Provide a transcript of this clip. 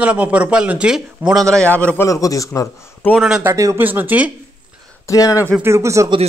330 రూపాయల నుంచి 350 రూపాయల వరకు తీసుకున్నారు. 230 రూపీస్ నుంచి 350 రూపీస్ వరకు.